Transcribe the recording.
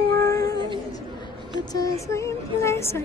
World, the dazzling place.